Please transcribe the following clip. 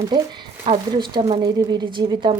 అంటే అదృష్టం అనేది వీరి జీవితం.